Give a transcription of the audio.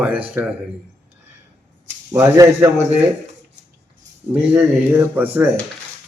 Manage करण्यासाठी माझ्या ह्याच्यामध्ये मी जे लिहिलेलं पत्र आहे.